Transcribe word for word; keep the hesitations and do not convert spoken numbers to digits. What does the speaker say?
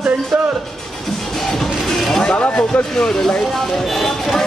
Centre. बाबा focus नहीं हो रहा लाइट।